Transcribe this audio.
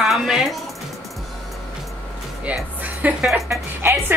Comment. Yes. And